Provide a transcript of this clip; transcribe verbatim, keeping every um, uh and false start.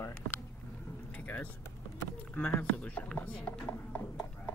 Hey guys, I might have a solution to this.